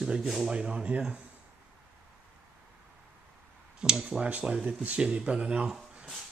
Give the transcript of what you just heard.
See if I can get a light on here. On my flashlight, I didn't see any better now.